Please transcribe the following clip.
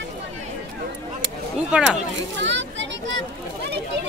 ऊपर।